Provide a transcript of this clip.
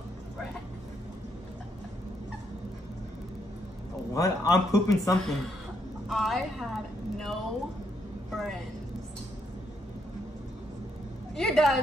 Friends. What? I'm pooping something. I had no friends. You're done.